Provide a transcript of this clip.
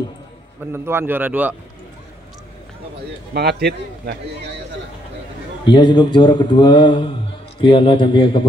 Penentuan juara 2. Mang Adit. Nah. Iya, untuk juara kedua Piala dan Piala.